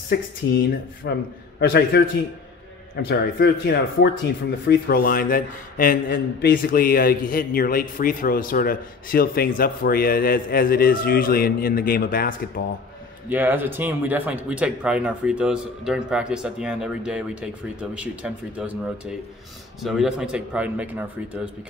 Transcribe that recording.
16 from, or sorry, 13. I'm sorry, 13 out of 14 from the free throw line. That and basically hitting your late free throws sort of sealed things up for you, as it is usually in the game of basketball. Yeah, as a team, we take pride in our free throws. During practice at the end, every day we take free throws. We shoot 10 free throws and rotate. So we definitely take pride in making our free throws because